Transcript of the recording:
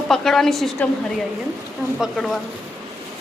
પકડવાની સિસ્ટમ હારી આવી છે ને, આમ પકડવાનું.